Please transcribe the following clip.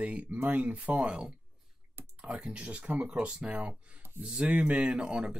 The main file, I can just come across now, zoom in on a